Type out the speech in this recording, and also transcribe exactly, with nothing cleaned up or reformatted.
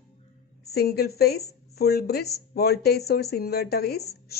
Single phase full bridge voltage source inverter is.